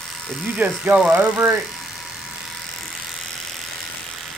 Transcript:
If you just go over it,